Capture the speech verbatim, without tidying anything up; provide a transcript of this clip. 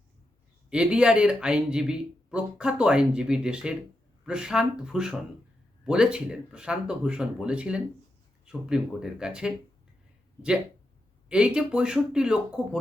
এডিআরের আইনজীবী, প্রখ্যাত আইনজীবী দেশের প্রশান্ত ভূষণ বলেছিলেন, প্রশান্ত ভূষণ বলেছিলেন সুপ্রিম কোর্টের কাছে যে এই যে পঁয়ষট্টি লক্ষ।